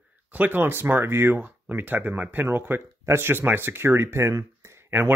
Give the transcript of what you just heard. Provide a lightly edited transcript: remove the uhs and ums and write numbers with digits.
Click on SmartView. Let me type in my PIN real quick. That's just my security PIN. And what